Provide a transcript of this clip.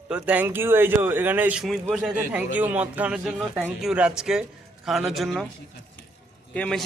তো thank you, এই যে এখানে সুমিত বসে আছে, thank you মদ খাওয়ানোর জন্য, thank you রাজকে খাওয়ানোর জন্য। কে?